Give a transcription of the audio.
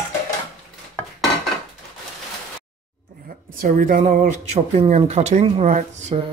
So we've done our chopping and cutting, right? So